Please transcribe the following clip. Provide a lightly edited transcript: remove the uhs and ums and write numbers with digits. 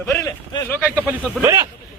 ಲೋಕಾಯುಕ್ತ ಪೊಲೀಸರು.